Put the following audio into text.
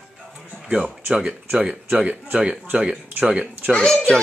Go. Chug it, chug it, chug it, chug it, chug it, chug it, chug it, chug.